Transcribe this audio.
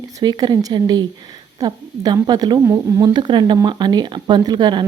స్వీకరించండి. దంపతులు ముందుకు రండమ్మ అని పంతులు గారు.